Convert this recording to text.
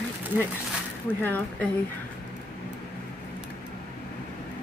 Next, we have a